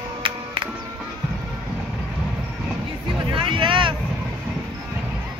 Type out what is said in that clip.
You see what Your BF.